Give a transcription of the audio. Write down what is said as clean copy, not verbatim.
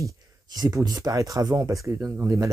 Si c'est pour disparaître avant, parce que dans des maladies